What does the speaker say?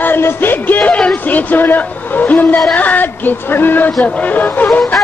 Ar nsiggil situna, nmnara git ḥennuta.